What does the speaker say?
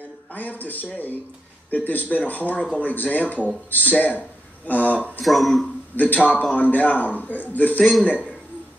I have to say that there's been a horrible example set from the top on down. The thing that